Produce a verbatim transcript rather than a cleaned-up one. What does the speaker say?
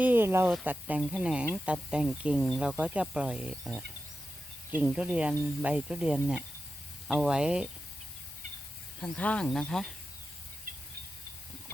ที่เราตัดแต่งแขนงตัดแต่งกิ่งเราก็จะปล่อยเอ่อ กิ่งทุเรียนใบทุเรียนเนี่ย เอาไว้ ข้างๆนะคะ